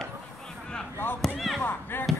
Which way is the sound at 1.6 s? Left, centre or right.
Left.